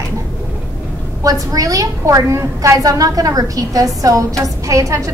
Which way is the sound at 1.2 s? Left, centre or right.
Right.